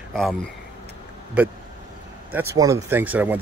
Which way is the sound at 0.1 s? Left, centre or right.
Centre.